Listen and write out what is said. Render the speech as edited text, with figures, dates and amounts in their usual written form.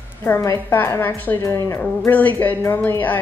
For my fat, I'm actually doing really good. Normally I